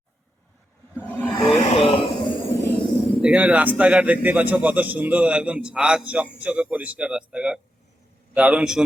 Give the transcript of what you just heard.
তো এখানে রাস্তাঘাট দেখতে পাচ্ছ কত সুন্দর, একদম ঝাঁ চকচকে পরিষ্কার রাস্তাঘাট, দারুণ সুন্দর।